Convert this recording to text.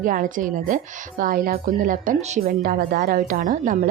ചെയ്യുന്നത്. വായിലാക്കുന്നിലപ്പൻ ശിവന്റെ അവതാരമായിട്ടാണ് നമ്മൾ